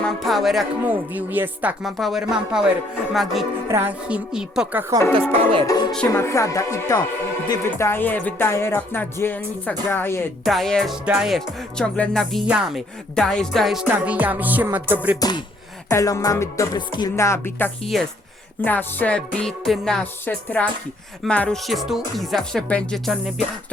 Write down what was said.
Mam power, jak mówił, jest tak, mam power, mam power. Magik, Rahim i Pocahontas power. Siema Hada i to, gdy wydaje, wydaje rap na dzielnicach daje. Dajesz, dajesz, ciągle nawijamy. Dajesz, dajesz, nawijamy, siema, dobry beat. Elo, mamy dobry skill na bitach i jest. Nasze bity, nasze traki. Maruś jest tu i zawsze będzie czarny biały.